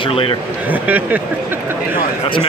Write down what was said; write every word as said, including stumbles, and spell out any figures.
Later. That's a